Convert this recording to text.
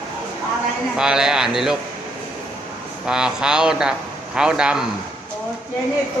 ปลาอะไรเนี่ย ปลาอะไรอ่านดิลูก ปลาขาวดำขาวดำ โอ้เจนี่.